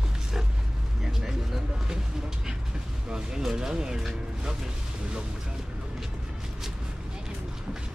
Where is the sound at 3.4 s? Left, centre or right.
Centre.